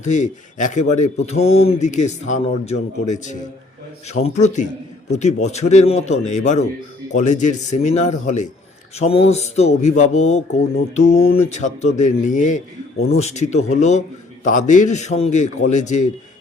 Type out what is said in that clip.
একেবারে প্রথম দিকে স্থান অর্জন করেছে। সম্প্রতি প্রতি বছরের মতন এবারও কলেজের সেমিনার হলে সমস্ত অভিভাবক ও নতুন ছাত্রদের নিয়ে অনুষ্ঠিত হলো তাদের সঙ্গে কলেজের।